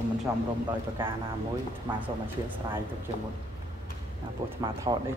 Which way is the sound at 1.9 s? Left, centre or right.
Centre.